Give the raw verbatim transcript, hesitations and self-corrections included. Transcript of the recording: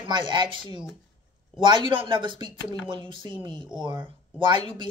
Might ask you why you don't never speak to me when you see me, or why you be